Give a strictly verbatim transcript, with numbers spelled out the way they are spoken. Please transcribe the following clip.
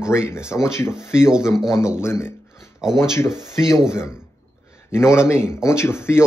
Greatness. I want you to feel them on the limit. I want you to feel them. You know what I mean? I want you to feel.